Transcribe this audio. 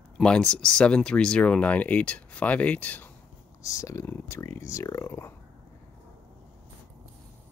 Mine's 7309858. 730.